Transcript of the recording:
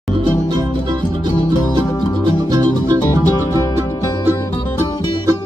(no speech)